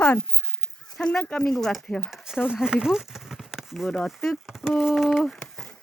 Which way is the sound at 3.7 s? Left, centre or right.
Centre.